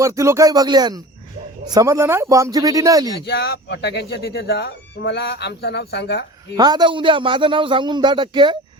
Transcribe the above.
वरती लोकही बघल्यान, समजलं ना? आमची बेटी नाही आली. ज्या फटाक्यांच्या तिथे जा, तुम्हाला आमचं नाव सांगा की. हा, आता उद्या माझं नाव सांगून 10%.